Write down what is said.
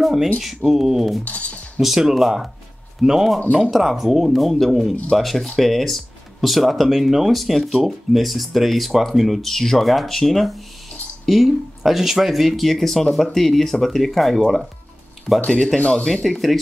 Tranquilamente o celular não travou, não deu um baixo FPS. O celular também não esquentou nesses 3, 4 minutos de jogatina. E a gente vai ver aqui a questão da bateria, se a bateria caiu, olha lá. A bateria está em 93%.